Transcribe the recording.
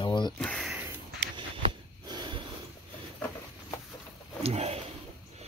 With it.